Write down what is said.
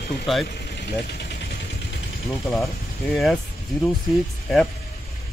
Two type, black, blue colour, AS 06 F.